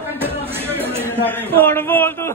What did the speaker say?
ہن بول توں۔